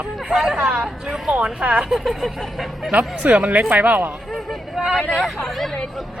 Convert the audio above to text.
ใช่ค่ะ ลืมหมอนค่ะ แล้วเสื่อมันเล็กไปเปล่าอ่ะ ไม่เล็กค่ะไม่เล็ก